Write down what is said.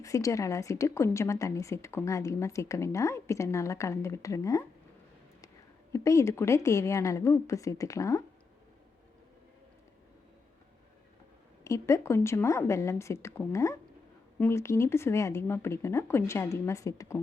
Mixie jar அலசிட்டு கொஞ்சமாக தண்ணி சேர்த்துக்கோங்க, அதிகமாக சேர்க்க வேண்டாம். இப்போ இதை நல்லா கலந்து விட்டுருங்க. இப்போ இது கூட தேவையான அளவு உப்பு சேர்த்துக்கலாம். இப்போ கொஞ்சமாக வெல்லம் சேர்த்துக்கோங்க. உங்களுக்கு இனிப்பு சுவை அதிகமாக பிடிக்கும்னா கொஞ்சம் அதிகமாக சேர்த்துக்கோங்க.